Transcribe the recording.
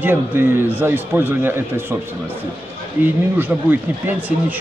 Дивиденды за использование этой собственности. И не нужно будет ни пенсии, ничего.